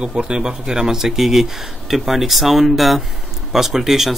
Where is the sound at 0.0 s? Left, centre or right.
Centre.